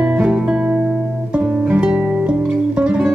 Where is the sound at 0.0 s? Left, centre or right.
Centre.